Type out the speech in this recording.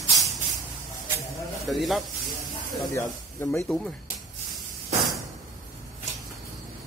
Đẹp ít lắm. Ta đẻ mấy túm này.